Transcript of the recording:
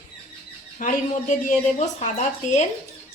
হাঁড়ির মধ্যে দিয়ে দেব সাদা তেল।